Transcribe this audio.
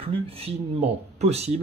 Plus finement possible.